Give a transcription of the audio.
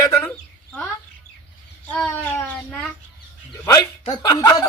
તને? હા, ના. ભાઈ. તો તું તો.